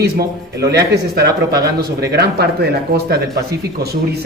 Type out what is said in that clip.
Mismo, el oleaje se estará propagando sobre gran parte de la costa del Pacífico Sur y